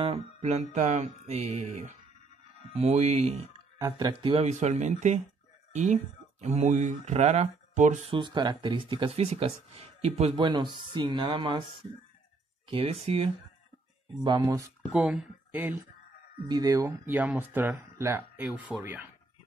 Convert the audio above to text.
Planta muy atractiva visualmente y muy rara por sus características físicas. Y pues bueno, sin nada más que decir, vamos con el video y a mostrar la Euphorbia.